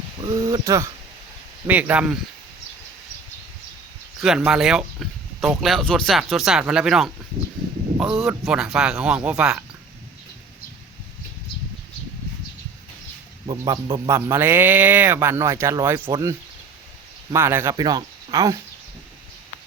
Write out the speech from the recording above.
ปื๊ดเถอะ เมฆดำเคลื่อนมาแล้ว ตกแล้ว สวดสาดสวดสาดมาแล้วพี่น้อง ปื๊ด ฝนน่ะ ฟ้าก็ฮ้อง ฟ้า บึมบั่มบึมบั่มมาแล้ว บ้านน้อยจารย์ลอย ฝนมาแล้วครับพี่น้อง เอา